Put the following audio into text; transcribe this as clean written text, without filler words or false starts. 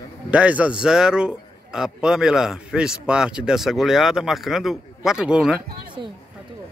10-0, a Pamela fez parte dessa goleada, marcando 4 gols, né? Sim, 4 gols.